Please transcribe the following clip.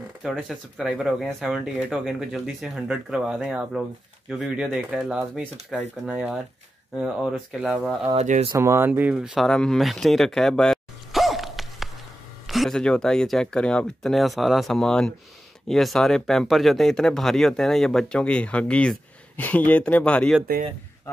थोड़े से सब्सक्राइबर हो गए हैं, 78 हो गए, इनको जल्दी से 100 करवा दें। आप लोग जो भी वीडियो देख रहे हैं लाजमी सब्सक्राइब करना यार। और उसके अलावा आज सामान भी सारा मैंने ही रखा है बाहर से जो होता है, ये चेक करें आप, इतने सारा सामान, ये सारे पैम्पर जो होते हैं इतने भारी होते हैं ना, ये बच्चों की हगीज़ ये इतने भारी होते हैं।